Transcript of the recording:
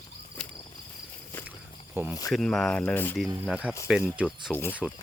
ผมขึ้นมาเนินดินนะครับ เป็นจุดสูงสุด